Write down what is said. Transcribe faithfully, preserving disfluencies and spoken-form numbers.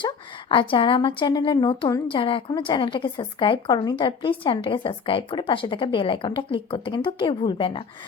আর যারা আমার চ্যানেলে নতুন, যারা এখনও চ্যানেলটাকে সাবস্ক্রাইব করনি, তারা প্লিজ চ্যানেলটাকে সাবস্ক্রাইব করে পাশে থাকা বেল আইকনটা ক্লিক করতে কিন্তু কেউ ভুলবে না।